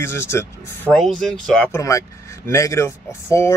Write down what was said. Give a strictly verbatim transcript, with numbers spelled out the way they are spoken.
To frozen. So I put them like negative four.